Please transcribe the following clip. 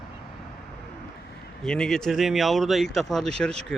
Yeni getirdiğim yavru da ilk defa dışarı çıkıyor.